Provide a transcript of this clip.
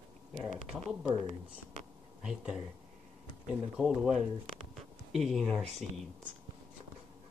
There are a couple birds right there in the cold weather eating our seeds.